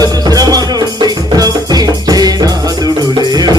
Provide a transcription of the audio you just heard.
శ్రమ నుండి తప్పించే నాథుడు లేడు.